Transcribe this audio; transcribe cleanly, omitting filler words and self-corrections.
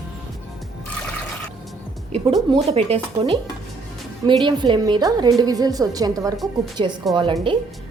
ఇప్పుడు మూత పెట్టేసుకొని మీడియం ఫ్లేమ్ మీద 2 విజిల్స్ వచ్చేంత వరకు కుక్ చేసుకోవాలండి.